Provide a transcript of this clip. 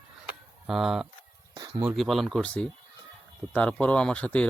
মুরগি পালন করছি, তো তারপরেও আমার সাথে।